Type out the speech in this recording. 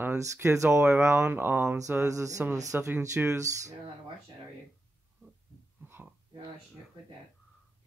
There's kids all the way around. So this is some of the stuff you can choose. You're not allowed to watch that, are you? You're not allowed to put that.